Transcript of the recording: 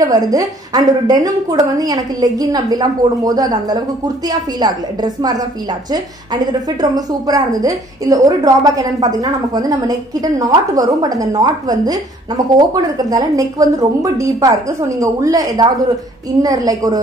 வருது. அண்ட் ஒரு டெனிம் கூட வந்து எனக்கு லெகின் அப்படிலாம் போடும்போது அது அந்த அளவுக்கு குர்த்தியா ஃபீல் ஆகல, ட்ரெஸ் மாதிரி தான் ஃபீல் ஆச்சு. அண்ட் இதோட ஃபிட் ரொம்ப சூப்பரா இருந்தது. இதுல ஒரு டிராபேக் என்னன்னு பாத்தீங்கன்னா நமக்கு வந்து நம்ம நெக் கிட்ட நாட் வரும். பட் அந்த நாட் வந்து நமக்கு ஓப்பன் இருக்கிறதால நெக் வந்து ரொம்ப டீப்பா இருக்கு. ஸோ நீங்க உள்ள ஏதாவது ஒரு இன்னர் லைக் ஒரு